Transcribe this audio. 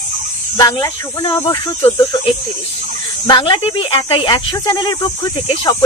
বাংলা শুভ নববর্ষ 1431। বাংলা টিভি একাই 100 চ্যানেলের পক্ষ থেকে সকল।